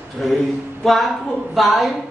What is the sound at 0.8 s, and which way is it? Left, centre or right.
Speech, centre.